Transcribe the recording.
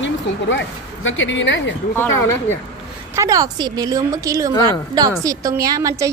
นี่มันสูงกว่าด้วย สังเกตดีๆนะเนี่ยดูคร่าวๆนะเนี่ย ถ้าดอก10เนี่ยลืมเมื่อกี้ลืมวัดดอก10ตรงเนี้ยมันจะ